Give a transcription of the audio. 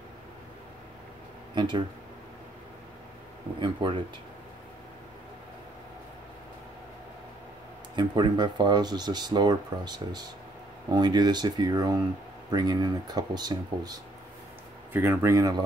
Enter. We'll import it. Importing by files is a slower process. Only do this if you're only bringing in a couple samples. If you're going to bring in a lot